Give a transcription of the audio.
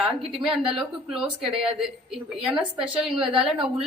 யார்கிட்டயுமே அந்த அளவுக்கு க்ளோஸ் கிடையாது. ஏன்னா ஸ்பெஷல்ங்கிறதால நான் உள்ள.